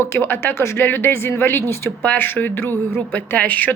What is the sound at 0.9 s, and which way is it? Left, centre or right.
A woman's voice, left.